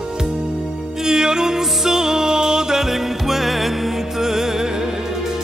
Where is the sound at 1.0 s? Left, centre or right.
Centre.